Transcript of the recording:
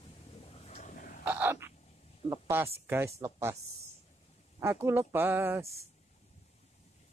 Lepas guys, lepas. Aku lepas.